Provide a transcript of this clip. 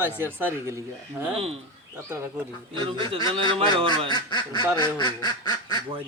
পাইছি আর সারি গেলি গা, হ্যাঁ, যাত্রাটা করি। এরকম মারে হরবাই। পারে হইব। বয়।